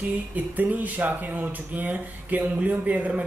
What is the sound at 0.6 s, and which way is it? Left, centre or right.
Speech, right.